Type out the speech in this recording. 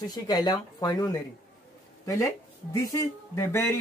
Cíkailam point un eri. Tóile this is the very